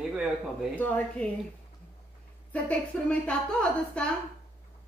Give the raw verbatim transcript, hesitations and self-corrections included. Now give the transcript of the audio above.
Eu acabei. Tô aqui. Você tem que experimentar todas, tá?